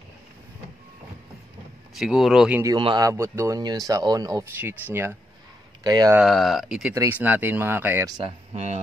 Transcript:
Siguro hindi umaabot doon yun sa on-off switch niya. Kaya ititrace natin mga ka-ERSA.